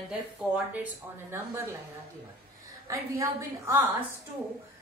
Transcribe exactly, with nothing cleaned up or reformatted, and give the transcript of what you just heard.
Their coordinates on a number line are given. And we have been asked to